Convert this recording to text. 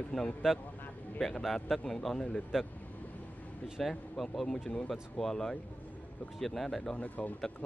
ក្នុងទឹកពាក់កណ្ដាលទឹកនិងដុះនៅលើទឹកដូច្នេះបងប្អូនមួយចំនួនគាត់ស្គាល់ហើយរុក្ខជាតិណាដែលដុះនៅក្រោមទឹក។